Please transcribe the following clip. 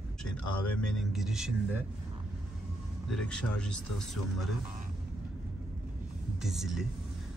AVM'nin girişinde direkt şarj istasyonları dizili.